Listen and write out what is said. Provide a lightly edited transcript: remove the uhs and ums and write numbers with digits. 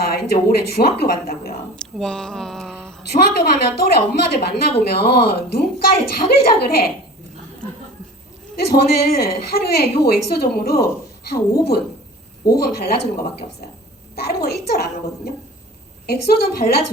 이제 올해 중학교 간다고요. 와. 중학교 가면 또래 엄마들 만나보면 눈가에 자글자글해. 근데 저는 하루에 요 엑소좀으로 한 5분 발라주는 거밖에 없어요. 다른 거 일절 안 하거든요. 엑소좀 발라주.